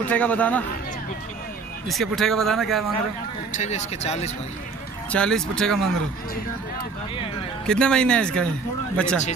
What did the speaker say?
पुट्ठे का बताना, इसके पुट्ठे का बताना क्या मांग रहे हो? पुट्ठे के इसके 40 भाई। 40 पुट्ठे का मांग रहे हो। कितने महीने है इसका ये बच्चा?